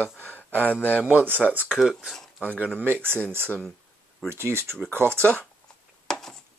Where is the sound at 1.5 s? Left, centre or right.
Right.